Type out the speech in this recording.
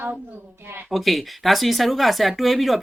Okay ဒါဆိုရင်ဆရာတို့ကဆရာတွဲပြီးတော့